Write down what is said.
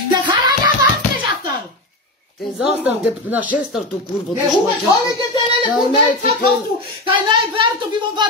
Te charaňa vas te žastar. Te zastar, te našestar tu, kurvo, te šmačako. Kaj naj verto, vi von.